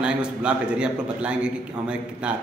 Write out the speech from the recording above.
बनाएंगे, उस ब्लॉग के जरिए आपको बतलाएंगे कि हमें कितना।